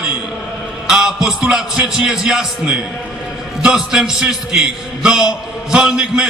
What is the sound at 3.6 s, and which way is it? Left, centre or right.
A man's voice, centre.